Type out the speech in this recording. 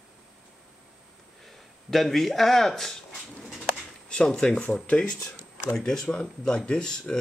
Then we add something for taste, like this one, like this.